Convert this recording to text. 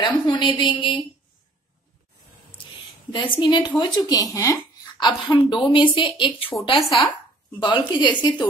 गर्म होने देंगे। 10 मिनट हो चुके हैं। अब हम डो में से एक छोटा सा बॉल के जैसे तोड़।